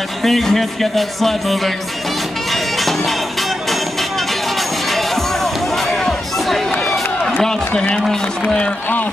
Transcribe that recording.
Big hits, get that sled moving. Drops the hammer on the square off.